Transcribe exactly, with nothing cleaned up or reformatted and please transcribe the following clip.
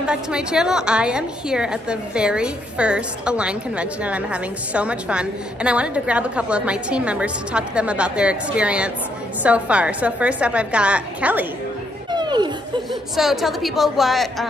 Back to my channel. I am here at the very first Align convention and I'm having so much fun, and I wanted to grab a couple of my team members to talk to them about their experience so far. So first up, I've got Kelly. Hey. So tell the people what um,